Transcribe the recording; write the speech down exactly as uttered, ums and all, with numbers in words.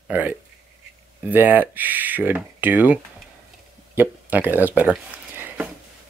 All right, that should do. Yep, okay, that's better.